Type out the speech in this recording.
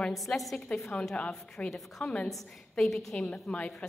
Lessig, the founder of Creative Commons, they became my